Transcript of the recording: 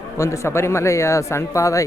ಒಂದು ಶಬರಿಮಲೆಯ ಸಣ್ಣ ಪಾದ.